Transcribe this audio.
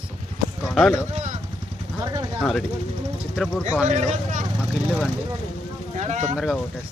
కాలనీలో, చిత్రపూర్ కాలనీలో మాకు ఇల్లు ఇవ్వండి, తొందరగా ఓటేస్తాం.